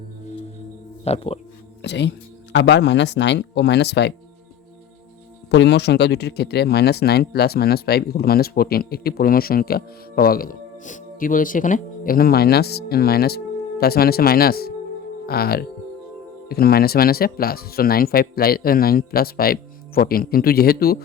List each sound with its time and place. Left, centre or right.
1.0 s speech: left
1.8 s speech: left
5.5 s speech: left